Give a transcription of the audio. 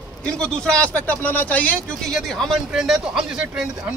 इनको दूसरा एस्पेक्ट अपनाना चाहिए, क्योंकि यदि हम अनट्रेंड है तो हम जैसे ट्रेंड।